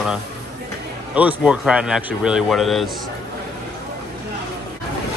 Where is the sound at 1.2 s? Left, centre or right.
Centre.